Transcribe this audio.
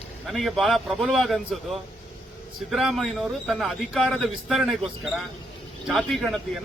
ನನಗೆ ಬಹಳ ಪ್ರಬಲವಾಗಿ ಅನ್ಸೋದು, ಸಿದ್ದರಾಮಯ್ಯನವರು ತನ್ನ ಅಧಿಕಾರದ ವಿಸ್ತರಣೆಗೋಸ್ಕರ ಜಾತಿ ಗಣತಿಯನ್ನು.